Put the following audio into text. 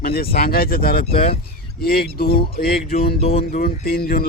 म्हणजे सांगायचं झालं तर 1 जून, 2 जून, 3 जूनला.